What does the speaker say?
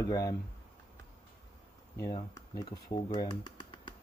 Gram, you know, make a full gram.